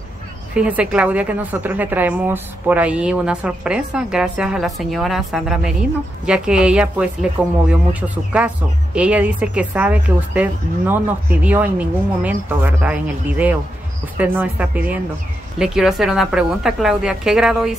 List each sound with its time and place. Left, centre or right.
0.6 s a woman's voice: centre